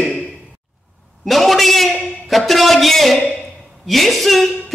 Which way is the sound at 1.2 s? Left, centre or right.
Centre.